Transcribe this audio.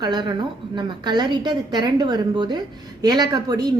கலரணும். நம்ம கலரிட்டு அது திரண்டு வரும்போது ஏலக்காய் பொடி,